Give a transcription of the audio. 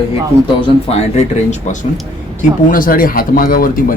ही 2500 रेंजपासून ही पूर्ण साडी हातमागावरती.